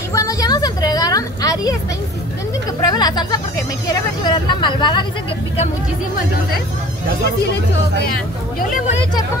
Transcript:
Y bueno, ya nos entregaron. Ari está insistente en que pruebe la salsa porque me quiere ver llorar la malvada. Dice que pica muchísimo, entonces ella sí le echó, vean. Yo le voy a echar como